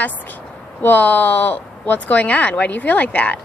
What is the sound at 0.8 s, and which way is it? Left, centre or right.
A woman's voice, left.